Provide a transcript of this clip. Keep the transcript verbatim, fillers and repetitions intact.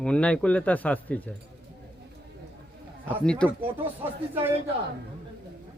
অন্যায় করলে তার শাস্তি চাই। আপনি তো।